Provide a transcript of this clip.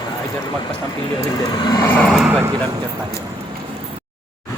Either lumagpas ng pili o hindi. Nasa 25 km tayo.